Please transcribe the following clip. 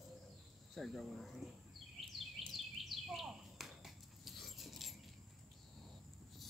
Sorry,